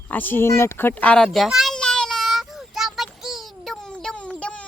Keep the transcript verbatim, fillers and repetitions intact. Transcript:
अशी ही नटखट आराध्या.